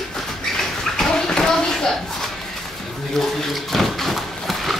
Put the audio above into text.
ノーキック、ノーキック。